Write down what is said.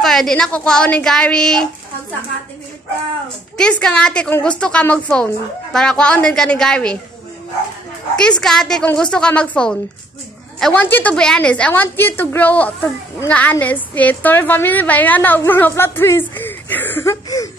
Para di na ko kuhaon ni Gary. Kiss ka nga ate kung gusto ka mag-phone. Para kuhaon din ka ni Gary. Kiss ka ate kung gusto ka mag-phone. I want you to be honest. I want you to grow to nga honest. Eh, Tory family ba nga na og mga plot twist.